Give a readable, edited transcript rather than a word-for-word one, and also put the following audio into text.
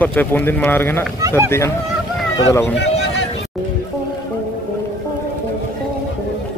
3-4 ᱫᱤᱱ ᱢᱟᱲᱟᱝ ᱨᱮᱜᱮ ᱱᱟᱜ ᱥᱟᱹᱨᱫᱤᱜᱼᱟ ᱱᱟᱜ᱾ ᱛᱚ ᱫᱮᱞᱟ ᱵᱚᱱ᱾